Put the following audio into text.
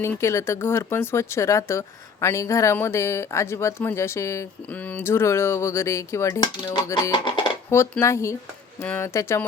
केलं तर घर पण स्वच्छ राहतं आणि घरामध्ये अजिबात म्हणजे असे झुरळं वगैरे किंवा ढेकणं वगैरे होत नाही. त्याच्यामुळे.